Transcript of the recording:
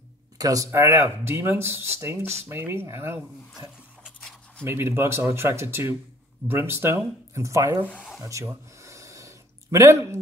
Because, I don't know, demons, stinks, maybe. I don't know. Maybe the bugs are attracted to brimstone and fire. Not sure. But then